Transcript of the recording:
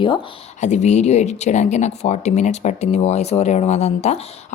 అది video edit చేయడానికి నాకు 40 మినిట్స్ పట్టింది, వాయిస్ ఓవర్ ఇవ్వడం అదంతా.